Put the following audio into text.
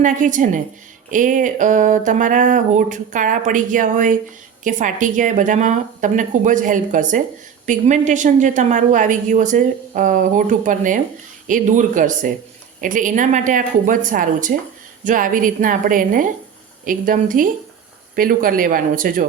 નાખી છે ને એ તમારા હોઠ કાળા પડી ગયા હોય કે ફાટી ગયા હોય, બધામાં તમને ખૂબ જ હેલ્પ કરશે. પિગમેન્ટેશન જે તમારું આવી ગયું હશે હોઠ ઉપરને એ દૂર કરશે, એટલે એના માટે આ ખૂબ જ સારું છે. જો આવી રીતના આપણે એને એકદમથી પેલું કરી લેવાનું છે. જો.